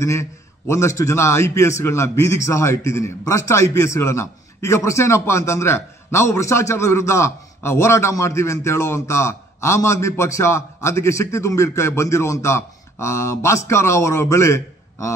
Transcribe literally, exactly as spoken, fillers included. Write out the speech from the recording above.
ಒಂದಷ್ಟು ಜನ I P ಎಸ್ಗಳನ್ನ ಬೀದಿಗೆ ಸಹ ಇಟ್ಟಿದ್ದೀನಿ, ಭ್ರಷ್ಟ I P ಎಸ್ಗಳನ್ನ. ಈಗ ಪ್ರಶ್ನೆ ಏನಪ್ಪಾ ಅಂತಂದ್ರೆ, ನಾವು ಭ್ರಷ್ಟಾಚಾರದ ವಿರುದ್ಧ ಹೋರಾಟ ಮಾಡ್ತೀವಿ ಅಂತ ಹೇಳುವಂತ ಆಮ್ ಆದ್ಮಿ ಪಕ್ಷ, ಅದಕ್ಕೆ ಶಕ್ತಿ ತುಂಬಿರ್ಕ ಬಂದಿರುವಂತ ಭಾಸ್ಕರ್ ಅವರ ಬೆಳೆ.